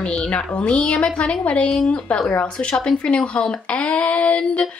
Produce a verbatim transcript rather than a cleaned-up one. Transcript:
Me, not only am I planning a wedding, but we're also shopping for a new home and